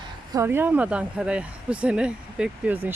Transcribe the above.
Kar yağmadı Ankara'ya. Bu sene bekliyoruz inşallah.